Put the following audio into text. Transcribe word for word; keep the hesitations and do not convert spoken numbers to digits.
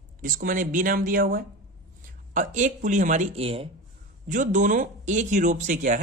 जिसको मैंने बी नाम दिया हुआ है, और एक पुली हमारी ए है, जो दोनों एक ही रोप से क्या है।